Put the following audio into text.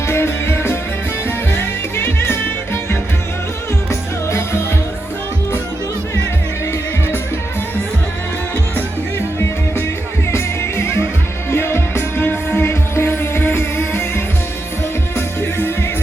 Beni. Gelen yakıp da savurdu beni. Savur küllerimi, yak gitsin beni. Savur küllerimi.